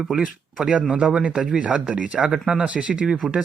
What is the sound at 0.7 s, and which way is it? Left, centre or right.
Speech, right.